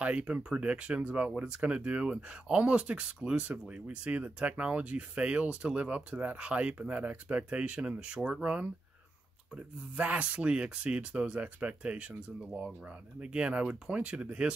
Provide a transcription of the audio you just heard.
Hype and predictions about what it's going to do. And almost exclusively, we see that technology fails to live up to that hype and that expectation in the short run, but it vastly exceeds those expectations in the long run. And again, I would point you to the history.